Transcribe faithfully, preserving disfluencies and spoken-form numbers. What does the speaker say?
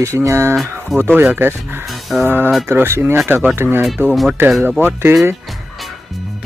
Isinya utuh ya guys. Uh, terus ini ada kodenya itu model apa D.